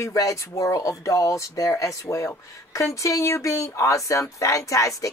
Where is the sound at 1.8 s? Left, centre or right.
Left.